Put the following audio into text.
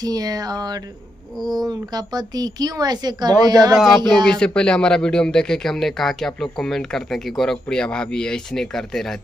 हैं और वो उनका पति क्यों ऐसे कर रहे हैं। बहुत ज्यादा आप लोग इससे पहले हमारा वीडियो में देखे कि हमने कहा कि आप लोग कमेंट करते हैं कि गोरखपुरिया भाभी ऐसने करते रहते।